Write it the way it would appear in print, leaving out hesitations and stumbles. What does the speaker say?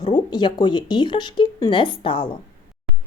Гру, якої іграшки не стало.